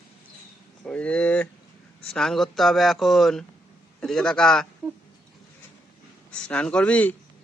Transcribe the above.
কই রে, স্নান করতে হবে এখন, এদিকে তাকা, স্নান করবি?